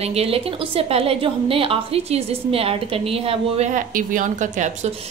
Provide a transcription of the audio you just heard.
लेकिन उससे पहले जो हमने आखिरी चीज़ इसमें ऐड करनी है वो है एवियन का कैप्सूल।